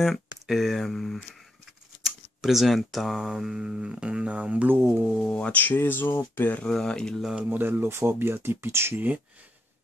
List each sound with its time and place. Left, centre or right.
0.0 s speech: centre
2.4 s speech: centre
3.3 s a sound: centre
4.6 s speech: right
5.2 s speech: centre; by 6.6 s left
6.6 s speech: centre
7.5 s speech: right